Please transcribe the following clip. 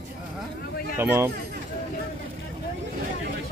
Tamam.